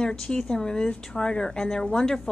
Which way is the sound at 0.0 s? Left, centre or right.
Centre.